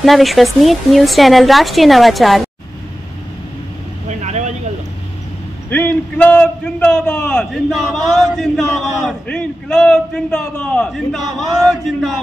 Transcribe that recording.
अपना विश्वसनीय news channel राष्ट्रीय नवाचार। इनकलाब जिंदाबाद, जिंदाबाद जिंदाबाद, इनकलाब जिंदाबाद, जिंदाबाद जिंदाबाद।